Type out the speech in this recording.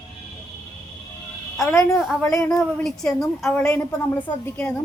അവളെയാണ് വിളിച്ചതെന്നും അവളെയാണ് ഇപ്പം നമ്മൾ ശ്രദ്ധിക്കണതും.